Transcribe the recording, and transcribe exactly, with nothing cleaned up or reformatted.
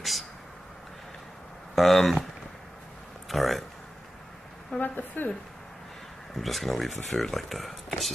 Um, all right. What about the food? I'm just gonna leave the food like that. This is